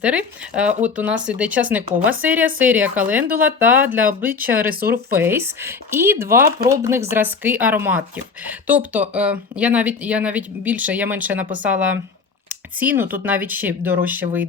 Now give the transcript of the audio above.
От у нас іде часникова серія, серія календула та для обличчя Resurface і два пробних зразки ароматів. Тобто, я навіть більше, я менше написала ціну, тут навіть ще дорожче вийде.